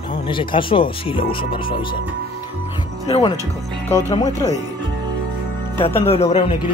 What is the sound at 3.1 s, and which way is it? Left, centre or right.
Speech, centre.